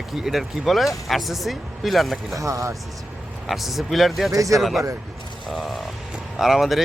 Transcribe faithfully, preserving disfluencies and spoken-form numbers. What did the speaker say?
কি এটার কি বলে, আরসিসি পিলার নাকি না? হ্যাঁ, RCC. RCC pillar দিয়ে চারতলা না? বেসের উপরে আর কি। আহ, আর আমাদের।